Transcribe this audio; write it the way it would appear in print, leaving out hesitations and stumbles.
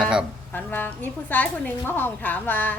ครับ ฝันว่ามีผู้ชายผู้หนึ่งมาฮ้องถามว่า